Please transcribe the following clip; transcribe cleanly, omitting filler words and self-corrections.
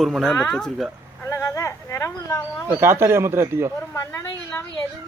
ஒரு மணி நேரம் பற்ற வச்சிருக்கா. நல்ல கதை. விரவு இல்லாம காத்தாடி அமர்த்துறா தீயோ. ஒரு மண்ணெண்ணெய் இல்லாம எதுவுமே.